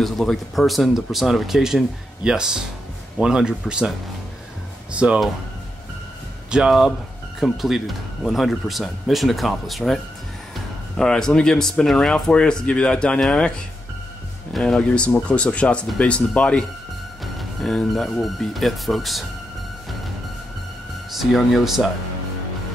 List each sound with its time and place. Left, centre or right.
0.0 s a man's voice: centre
4.9 s speech: centre
6.5 s a man's voice: centre
7.3 s speech: centre
14.6 s speech: centre
17.2 s speech: centre
21.2 s speech: centre